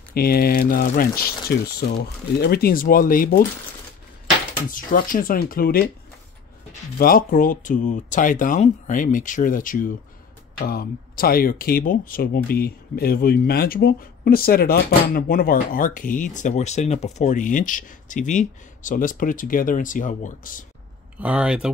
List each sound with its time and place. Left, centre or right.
0.1 s speech: left
2.4 s speech: left
4.6 s speech: left
7.0 s speech: left
21.2 s speech: centre